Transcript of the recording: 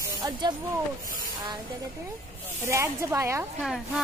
और जब वो क्या कहते हैं, रैक जब आया। हाँ।